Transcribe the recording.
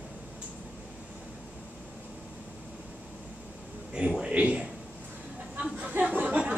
Anyway.